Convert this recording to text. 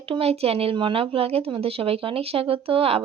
To my channel Mona ব্লগে তোমাদের সবাইকে অনেক স্বাগত।